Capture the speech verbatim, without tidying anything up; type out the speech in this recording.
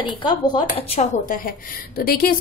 तरीका बहुत अच्छा होता है। तो देखिए।